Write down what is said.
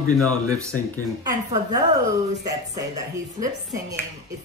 Be no lip syncing. And for those that say that he's lip singing, it's